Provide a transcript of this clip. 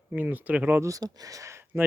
Мінус 3 градуса.